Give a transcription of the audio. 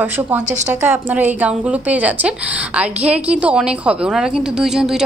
650 টাকায় আপনারা এই গাউনগুলো পেয়ে যাচ্ছেন। আর ঘের কিন্তু অনেক হবে, ওনারা কিন্তু দুইজন দুইটা।